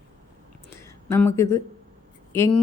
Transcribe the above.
നമുക്കിത്.